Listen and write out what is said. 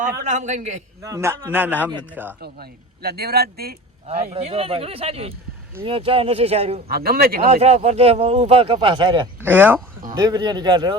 આપણે આમ કઈ ગઈ. ના ના ના, આમ નથી ખાવા. તો કઈ એટલે દેવરાજ થી. અહીંયા ચા નથી સારું. હા, ગમે તે ગમે તે. આથરા પરદેશમાં ઊભા કપાસ સાર્યા. એમ. દેવરિયાની ગાંઠ.